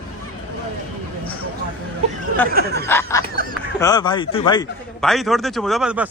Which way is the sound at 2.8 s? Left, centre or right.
Centre.